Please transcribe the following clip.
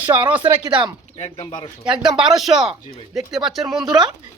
আরো আছে নাকি দাম? একদম 1200। একদম 1200। জি ভাই। দেখতে পাচ্ছেন বন্ধুরা।